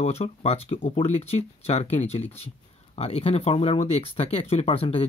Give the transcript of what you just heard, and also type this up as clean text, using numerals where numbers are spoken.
বছর, 5কে ওপরে লিখছি, 4কে নিচে লিখছি। আর এখানে ফর্মুলার মধ্যে এক্স থাকে, অ্যাকচুয়ালি পার্সেন্টেজের।